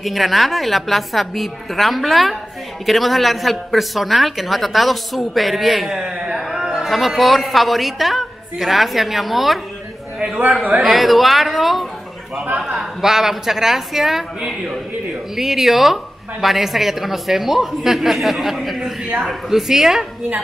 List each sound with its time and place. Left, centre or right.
0.0 s a woman's voice: centre
6.3 s a sound: centre
6.9 s a woman's voice: centre
10.1 s a sound: centre
10.8 s a woman's voice: centre
15.3 s a woman's voice: centre